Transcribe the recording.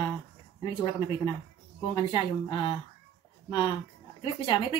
Ano itsura pag naprito na. Kung ano siya, yung crispy siya. May